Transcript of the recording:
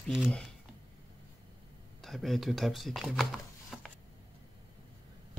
B Type A to Type C cable.